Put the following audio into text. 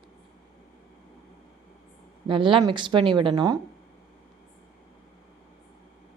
நல்லா மிக்ஸ் பண்ணி விடணும்.